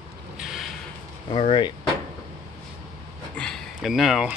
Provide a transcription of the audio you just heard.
All right. And now